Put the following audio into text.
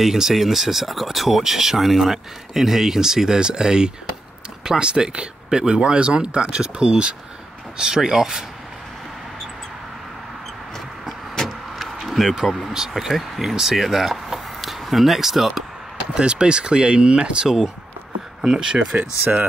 You can see, and this is, I've got a torch shining on it. In here you can see there's a plastic bit with wires on that just pulls straight off. No problems. Okay, you can see it there. Now next up, there's basically a metal, I'm not sure if it's